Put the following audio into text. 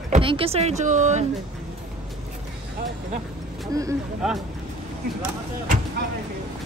Thank you, Sir Jun. Ah.